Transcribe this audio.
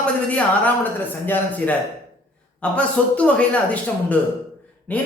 அதிபதியே 6ஆம் இடத்துல சஞ்சாரம் செய்கிறார். அப்ப சொத்து வகையில் அதிர்ஷ்டம் உண்டு.